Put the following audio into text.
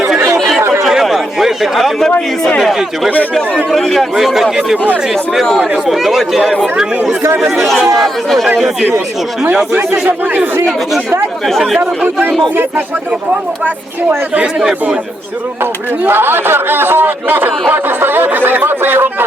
Вы хотите, Там написано, подождите, что вы обязаны проверять. Вы хотите вручить требования свои? Давайте я его приму. Вы сначала людей послушайте. Я Мы здесь уже будем жить и ждать, когда вы будете выполнять наши требования. Все, это Есть требования? Давайте организовывать митинг, хватит стоять и заниматься ерундой.